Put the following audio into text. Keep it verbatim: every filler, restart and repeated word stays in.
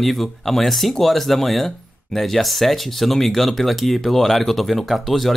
Amanhã, cinco horas da manhã, né, dia sete, se eu não me engano, pelo, aqui, pelo horário que eu tô vendo, quatorze horas.